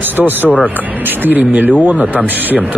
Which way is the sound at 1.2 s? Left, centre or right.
Right.